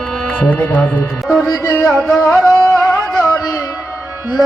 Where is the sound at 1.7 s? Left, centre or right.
Left.